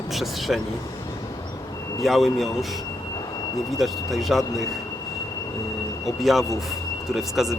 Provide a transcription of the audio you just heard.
Przestrzeni. Biały miąższ. Nie widać tutaj żadnych objawów, które wskazywały.